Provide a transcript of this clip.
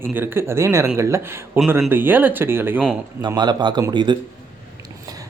இங்கே இருக்குது. அதே நேரங்களில் 1-2 ஏலச்செடிகளையும் நம்மளால் பார்க்க முடியுது.